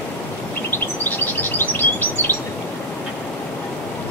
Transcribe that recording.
(no speech)